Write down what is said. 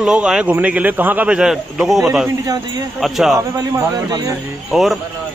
लोग आए घूमने के लिए, कहाँ कहाँ पे जाए लोगों को बताओ। जाना चाहिए। अच्छा। बाबे वाली माता जाना चाहिए। और?